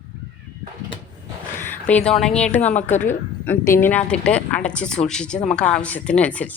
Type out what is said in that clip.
അപ്പോൾ ഇത് ഉണങ്ങിയിട്ട് നമുക്കൊരു ടിന്നിനകത്തിട്ട് അടച്ച് സൂക്ഷിച്ച് നമുക്ക് ആവശ്യത്തിനനുസരിച്ച്.